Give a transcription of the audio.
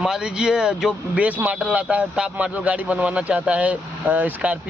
मान लीजिए जो बेस मॉडल आता है, टॉप मॉडल गाड़ी बनवाना चाहता है स्कॉर्पियो।